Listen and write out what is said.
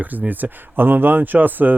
Різниці. А на даний час.